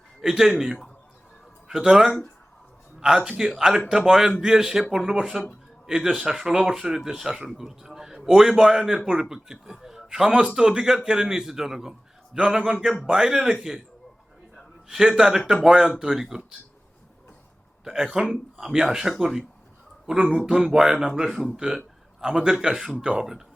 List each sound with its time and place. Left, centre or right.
0.2 s a man's voice: centre
1.6 s a man's voice: centre
14.8 s a man's voice: centre
17.8 s a man's voice: centre
20.5 s a man's voice: centre
21.5 s a man's voice: centre